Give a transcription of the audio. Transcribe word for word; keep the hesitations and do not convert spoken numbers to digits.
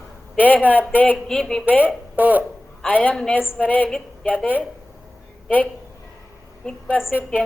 தேகார்த்தே கி விபே தோ அயம் நேஸ்வரே வித் யதே. இக்வசித்.